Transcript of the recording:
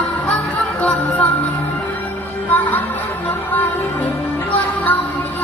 ฟังคำก่อนฟัง มาอันลงไว้เป็นคนน้องเดียว